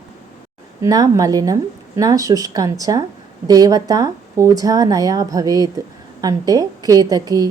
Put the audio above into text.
నా మలినం నా శుష్కంచ దేవతా పూజానయా భవేత్ అంటే కేతకి.